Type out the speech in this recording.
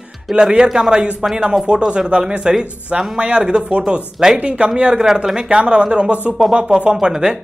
இல்ல rear camera use பண்ணி நம்ம போட்டோஸ் எடுத்தாலுமே சரி, செம்மையா இருக்குது போட்டோஸ். லைட்டிங் கம்மியா இருக்கிற இடத்துலயுமே கேமரா வந்து ரொம்ப சூப்பரா பெர்ஃபார்ம் பண்ணுது.